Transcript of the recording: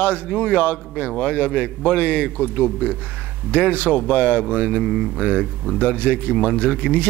New York में हुआ, जब एक बड़े को 150 दर्जे की मंजिल के नीचे।